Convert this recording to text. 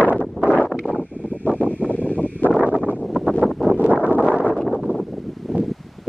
(no speech)